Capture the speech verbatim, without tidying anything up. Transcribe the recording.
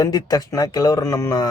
ಬಂದಿದ ತಕ್ಷಣ ಕೆಲವರು ನಮ್ಮನ್ನ.